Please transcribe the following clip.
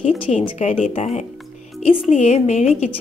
ही change कर देता है। इसलिए मेरे किचन।